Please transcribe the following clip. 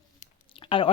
আর।